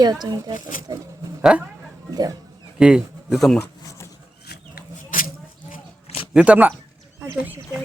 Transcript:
দাও তুমি, দাও তাড়াতাড়ি। হ্যাঁ। দাও। কি দিতাম না, দিতাম না। আর 10।